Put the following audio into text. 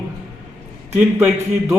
तीनपैकी दोन.